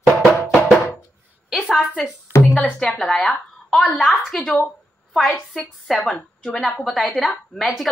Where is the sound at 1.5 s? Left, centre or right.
Centre.